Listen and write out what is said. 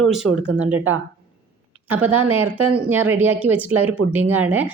ഒഴിച്ചു കൊടുക്കുന്നുണ്ട് കേട്ടോ. അപ്പോൾ അതാ നേരത്തെ ഞാൻ റെഡിയാക്കി വെച്ചിട്ടുള്ള ഒരു പുഡിങ്ങാണ്.